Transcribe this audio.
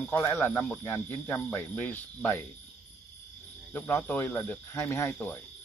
Có lẽ là năm 1977, lúc đó tôi là được 22 tuổi.